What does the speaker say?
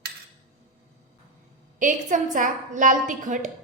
1 चमचा लाल तिखट.